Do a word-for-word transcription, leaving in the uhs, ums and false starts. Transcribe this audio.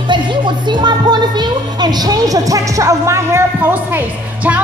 That he would see my point of view and change the texture of my hair post-haste. Child.